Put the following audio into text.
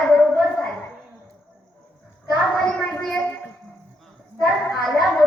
बरोबर झाली. का झाली माहितीये? कारण आल्याबरोबर.